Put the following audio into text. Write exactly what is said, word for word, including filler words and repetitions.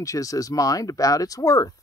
His mind about its worth.